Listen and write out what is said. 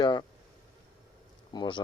Можна.